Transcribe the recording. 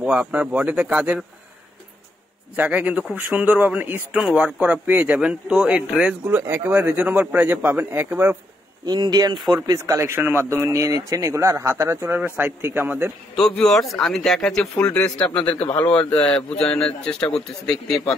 আপনার বডিতে কাজের জায়গায় কিন্তু খুব সুন্দরভাবে স্টোন ওয়ার্ক করা পেয়ে যাবেন। তো এই ড্রেসগুলো একেবারে রিজনেবল প্রাইসে পাবেন, একেবারে Indian 4 piece কালেকশনের মাধ্যমে নিয়ে নিচ্ছেন এগুলো। আর হাতারা চলে আসবে সাইড থেকে আমাদের। তো ভিউয়ার্স, আমি দেখাচ্ছি ফুল ড্রেসটা আপনাদেরকে ভালো বোঝানোর চেষ্টা করতেছি, দেখতেই পাচ্ছেন।